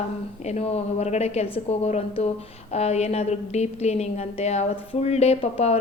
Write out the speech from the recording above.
ಏನೋ ಹೊರಗಡೆ ಕೆಲ್ಸಕ್ಕೆ ಹೋಗೋರಂತೂ ಏನಾದರೂ ಡೀಪ್ ಕ್ಲೀನಿಂಗ್ ಅಂತೆ. ಅವತ್ತು ಫುಲ್ ಡೇ ಪಾಪ.